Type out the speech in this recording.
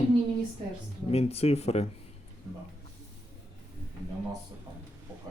Міністерства. Мінцифри. Да. Для нас це там поки.